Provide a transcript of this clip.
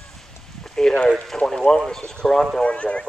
821, this is Karondo and Jennifer.